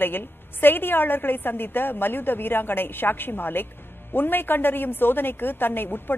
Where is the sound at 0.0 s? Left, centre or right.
Left.